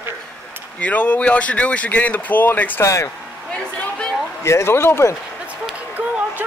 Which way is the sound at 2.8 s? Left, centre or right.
Left.